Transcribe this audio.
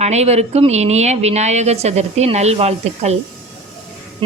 அனைவருக்கும் இனிய விநாயகர் சதுர்த்தி நல்வாழ்த்துக்கள்.